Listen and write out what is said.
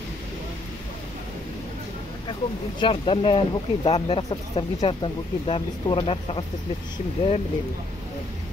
Aqa-kum di jardin n Bukidam, mara texsem ad texzarem di jardin n Bukidam, mistura mara texsem ɣas tasmet ccem d mliḥ.